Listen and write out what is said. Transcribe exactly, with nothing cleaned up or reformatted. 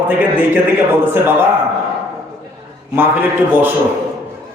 থেকে দেখে দেখে বলতেছে, বাবা মাহফিলে একটু বসো।